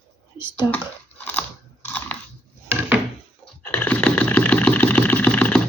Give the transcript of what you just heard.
Ось так.